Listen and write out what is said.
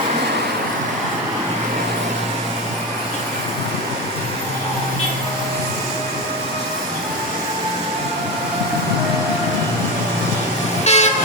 (no speech)